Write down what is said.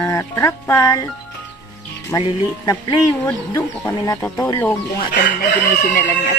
Trapal, maliliit na plywood, doon po kami natutulog. Kung nga kanina ginising na lang niya.